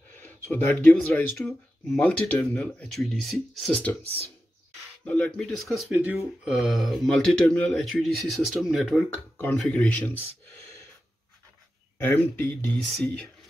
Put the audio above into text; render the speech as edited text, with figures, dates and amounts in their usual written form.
So that gives rise to multi-terminal HVDC systems. Now let me discuss with you multi-terminal HVDC system network configurations. MTDC.